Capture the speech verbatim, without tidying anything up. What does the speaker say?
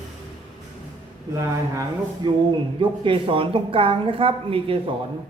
ลายหางนกยูงยกเกสรตรงกลางนะครับ มีเกสร